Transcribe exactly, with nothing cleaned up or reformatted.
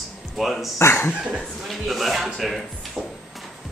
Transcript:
Was. One of the That left it there.